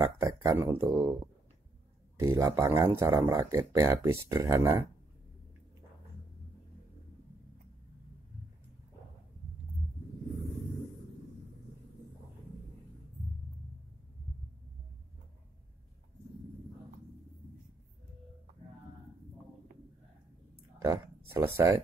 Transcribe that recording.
Praktekkan untuk di lapangan cara merakit PHP sederhana. Sudah selesai.